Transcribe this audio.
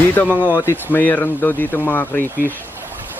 Dito mga otits, mayroon daw ditong mga crayfish.